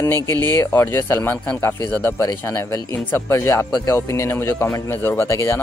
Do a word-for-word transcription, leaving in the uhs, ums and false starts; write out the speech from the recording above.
करने के लिए, और जो है सलमान खान काफ़ी ज़्यादा परेशान है। वेल इन सब पर जो आपका क्या ओपिनियन है मुझे कमेंट में ज़रूर बता के जाना।